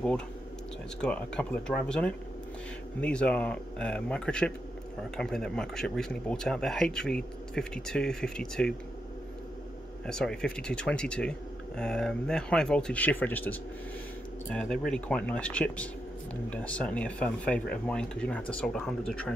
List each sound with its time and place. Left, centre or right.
1.0 s speech: centre
10.0 s speech: centre